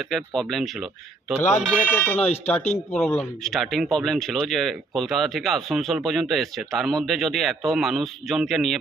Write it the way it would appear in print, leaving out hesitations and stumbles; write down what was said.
Problem ছিল তো। Clutch ব্রেকে তো না, starting problem. Starting problem ছিল যে কলকাতা থেকে আসানসোল পর্যন্ত এসছে, তার মধ্যে যদি এত মানুষজনকে নিয়ে।